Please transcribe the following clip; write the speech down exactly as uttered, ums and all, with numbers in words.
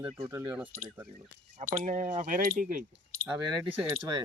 અંદર ટોટલી આનો સ્પ્રે કરેલો. આપણને આ વેરાયટી કઈ છે? આ વેરાયટી છે એચવાય.